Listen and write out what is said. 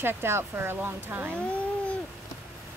Checked out for a long time.